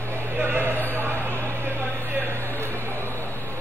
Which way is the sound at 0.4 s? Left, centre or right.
Right.